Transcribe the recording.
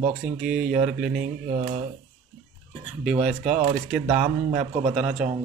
Unboxing की air cleaning device का, और इसके दाम मैं आपको बताना चाहूँगा।